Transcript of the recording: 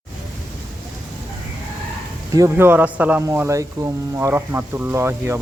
প্রিয় ভিউয়ার, আসসালামু আলাইকুম ওয়া রাহমাতুল্লাহি।